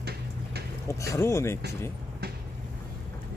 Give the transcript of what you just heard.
바로 오네, 입질이.